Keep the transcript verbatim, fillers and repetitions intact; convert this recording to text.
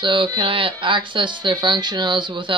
So can I access their functionals without